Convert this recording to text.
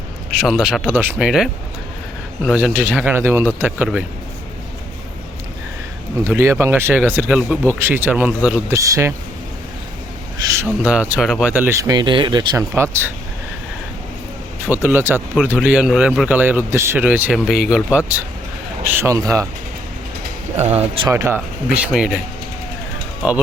সন্ধ্যা 7টা 10 মিনিটে নৌযানটি ঢাকা নদী বন্দর ত্যাগ করবে। ধুলিয়া পাঙ্গাসিয়া গাছেরখাল বক্সি চরমন্দার উদ্দেশ্যে সন্ধ্যা 6টা 45 মিনিটে রেডসান 5। ফতুল্লা চাঁদপুর ধুলিয়া নুরানপুর কালাইয়ের উদ্দেশ্যে রয়েছে এমভি ইগল 5 সন্ধ্যা 6টা 20 মিনিটে।